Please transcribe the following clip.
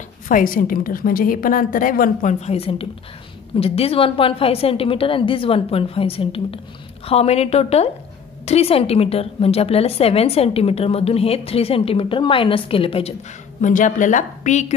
5 centimeter. म्हणजे हे पण अंतर आहे 1.5 सेंटीमीटर. म्हणजे this 1.5 centimeter and this 1.5 centimeter, how many total? 3 centimeter. म्हणजे आपल्याला 7 सेंटीमीटरमधून हे 3 सेंटीमीटर मायनस केले पाहिजेत. म्हणजे आपल्याला PQ.